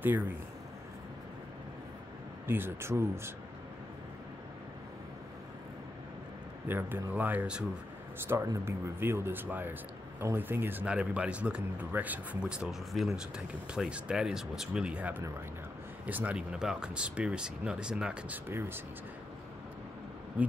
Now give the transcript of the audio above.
Theory. These are truths. There have been liars who've starting to be revealed as liars. The only thing is, not everybody's looking in the direction from which those revealings are taking place. That is what's really happening right now. It's not even about conspiracy. No, these are not conspiracies. We